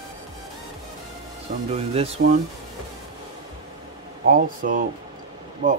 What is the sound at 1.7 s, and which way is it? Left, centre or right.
Speech, centre.